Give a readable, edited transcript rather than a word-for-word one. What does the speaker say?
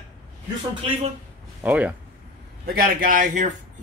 You from Cleveland? Oh, yeah. I got a guy here.